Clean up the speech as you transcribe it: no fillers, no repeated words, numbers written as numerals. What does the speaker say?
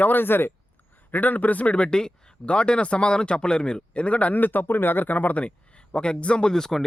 ఎవరైనా సరే return press meet పెట్టి ఘాటైన సమాధానం చెప్పలేరు మీరు. ఎందుకంటే అన్ని తప్పులు మీ దగ్గర కనపడుతున్నాయి. ఒక ఎగ్జాంపుల్ తీసుకోండి.